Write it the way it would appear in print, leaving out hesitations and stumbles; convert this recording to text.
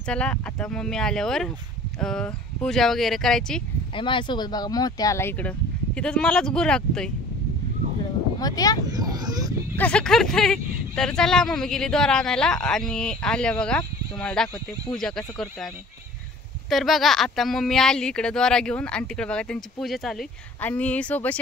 चला आता मम्मी आल्यावर पूजा वगैरे करायची. आणि माझ्यासोबत बघा मोत्या आला इकडं, तिथंच मलाच गुरागतोय. मोत्या कसं करतोय. तर चला मम्मी गेली दोरा आणायला आणि आल्या बघा, तुम्हाला दाखवते पूजा कसं करतोय आम्ही. तर बघा आता मम्मी आली इकडं दोरा घेऊन आणि तिकडे बघा त्यांची पूजा चालू आहे. आणि सोबत.